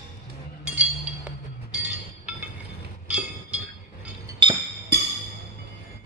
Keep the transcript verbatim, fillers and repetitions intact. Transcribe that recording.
(no speech)